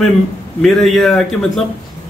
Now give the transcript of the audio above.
मेरे ये है कि मतलब।